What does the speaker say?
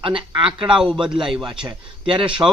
અને આંકડાઓ બદલાવ્યા છે. ત્યારે.